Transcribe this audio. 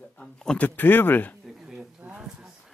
Und der Pöbel.